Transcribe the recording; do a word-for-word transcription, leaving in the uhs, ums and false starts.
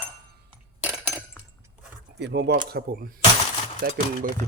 เปลี่ยนหัวบล็อกครับผม ใช้เป็นเบอร์สิบ